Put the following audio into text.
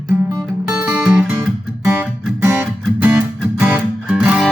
(no speech)